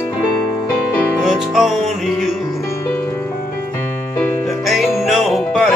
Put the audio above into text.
It's only you. There ain't nobody.